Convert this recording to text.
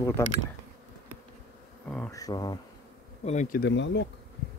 Voltat bine. Așa. Îl închidem la loc.